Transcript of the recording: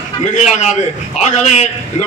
மிகையாகாது. ஆகவே இந்த